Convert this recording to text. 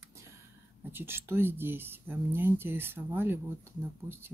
Значит, что здесь? Меня интересовали, вот, допустим,